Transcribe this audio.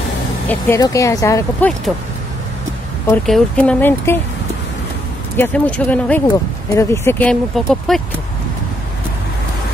Espero que haya algo puesto, porque últimamente, yo hace mucho que no vengo, pero dice que hay muy pocos puestos.